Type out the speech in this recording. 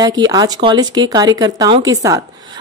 कि आज कॉलेज के कार्यकर्ताओं के साथ।